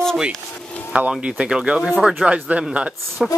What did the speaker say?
Squeak. How long do you think it'll go before it drives them nuts?